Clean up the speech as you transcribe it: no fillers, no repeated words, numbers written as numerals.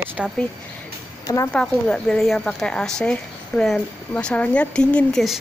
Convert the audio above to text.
Tapi kenapa aku nggak pilih yang pakai AC? Dan masalahnya dingin guys.